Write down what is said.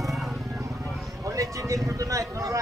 Only chicken for tonight, no.